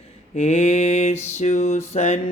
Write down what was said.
യേശു.